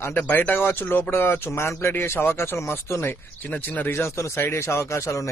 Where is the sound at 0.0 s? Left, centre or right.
Left.